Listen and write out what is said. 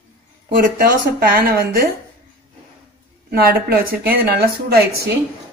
ஒரு தோசை பேனை வந்து நான் அடுப்பில் வச்சுருக்கேன். இது நல்லா சூடாயிடுச்சு.